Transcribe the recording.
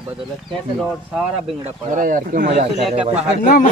बदौलत कैसे रोड सारा बिगड़ा पड़ा। अरे यार क्यों मजाक कर रहे हो भाई?